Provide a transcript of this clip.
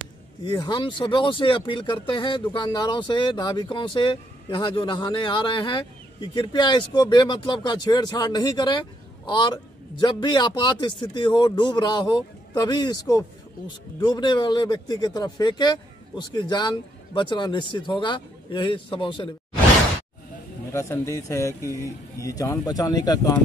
ये हम सबों से अपील करते हैं, दुकानदारों से, नाविकों से, यहाँ जो नहाने आ रहे हैं, कि कृपया इसको बेमतलब का छेड़छाड़ नहीं करें और जब भी आपात स्थिति हो, डूब रहा हो, तभी इसको उस डूबने वाले व्यक्ति की तरफ फेंके, उसकी जान बचना निश्चित होगा। यही सबों से। मेरा संदेश है कि ये जान बचाने का काम।